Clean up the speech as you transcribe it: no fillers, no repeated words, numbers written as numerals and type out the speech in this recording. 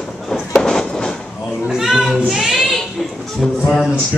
All the way goes for the fireman's.